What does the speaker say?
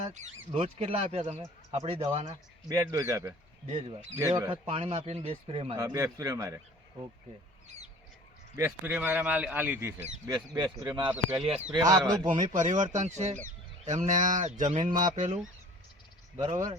Dose કેટલા આપ્યા તમે આપણી દવાના? બે જ ડોઝ આપે. બે જ વાર? બે બે જ વાર. વખત પાણીમાં આપીને બે સ્પ્રે માર્યા. હા, બે સ્પ્રે મારે. ઓકે. બે સ્પ્રે મારે આ લીધી છે. બે સ્પ્રેમાં આપે, પહેલી આ સ્પ્રે આ આપણું ભૂમિ પરિવર્તન છે, એમને આ જમીનમાં આપેલું, બરોબર.